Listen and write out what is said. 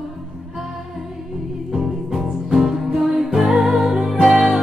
Eyes. Going round and round.